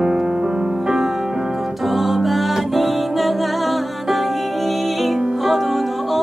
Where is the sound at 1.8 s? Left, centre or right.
Centre.